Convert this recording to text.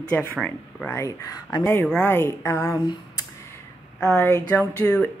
Different, right? I mean, right. I don't do